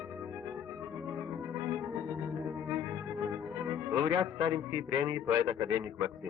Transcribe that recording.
Лауреат Сталінської премії поет-академік Максим.